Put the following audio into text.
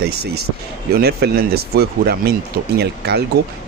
Leonel Fernández fue juramento en el cargo.